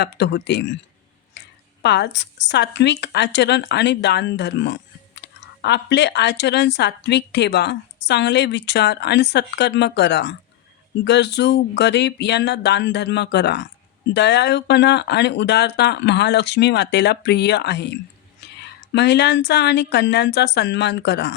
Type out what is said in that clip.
प्राप्त होते. 5. सात्विक आचरण आणि दानधर्म. आपले आचरण सात्विक ठेवा, चांगले विचार आणि सत्कर्म करा. गरजू, गरीब यांना दानधर्म करा. दयाळूपणा आणि उदारता महालक्ष्मी मातेला प्रिय आहे. महिलांचा आणि कन्यांचा सन्मान करा.